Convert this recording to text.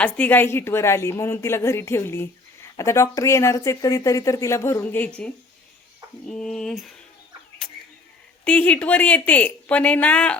आज ती गाय हिटवर आली म्हणून तिला घरी ठेवली. आता डॉक्टर येणारच आहेत कधीतरी, तर तिला भरून घ्यायची. ती हिटवर येते पण आहे ना.